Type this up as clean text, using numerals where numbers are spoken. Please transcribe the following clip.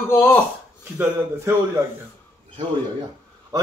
그거. 기다려야 돼. 세월이 약이야. 세월이 약이야.